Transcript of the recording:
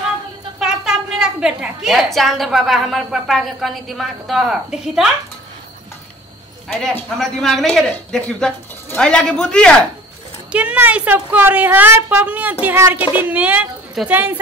पाप ताप नहीं रख बेटा की। ए चांद बाबा हमर पापा के कनी दिमाग दह। देखी त। अरे हमरा दिमाग नहीं है रे, देखी त एला के बुद्धि है। केना ई सब करे है पबनी तिहार के दिन में चैन।